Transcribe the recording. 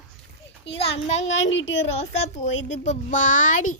ഇത് അന്നം കണ്ടിട്ട് റോസാ പോയി, ഇതിപ്പോ വാടി.